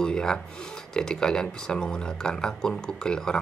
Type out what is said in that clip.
Ya. Jadi kalian bisa menggunakan akun Google orang.